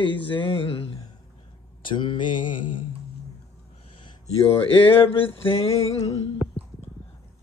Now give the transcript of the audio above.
Amazing to me. You're everything.